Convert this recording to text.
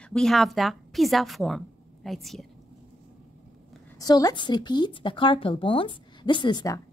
We have the pisiform right here. So let's repeat the carpal bones. This is the